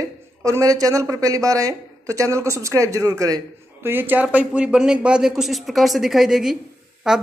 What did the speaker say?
और मेरे चैनल पर पहली बार आए तो चैनल को सब्सक्राइब जरूर करें। तो ये चारपाई पूरी बनने के बाद में कुछ इस प्रकार से दिखाई देगी। आप।